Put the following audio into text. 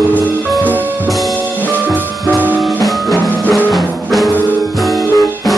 (no speech)